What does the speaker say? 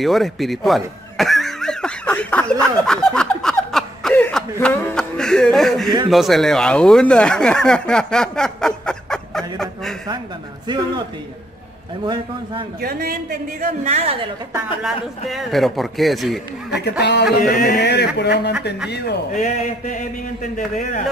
Espiritual. No se le va una. Hay una con zángana. ¿Sí o no, tía? Hay mujeres con zángana. Yo no he entendido nada de lo que están hablando ustedes. ¿Pero por qué? Sí. Es que están hablando de mujeres, por eso no han entendido. Ella es bien entendedera.